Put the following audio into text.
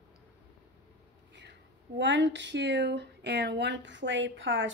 One cue and one play pause.